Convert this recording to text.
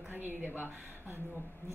限りでは。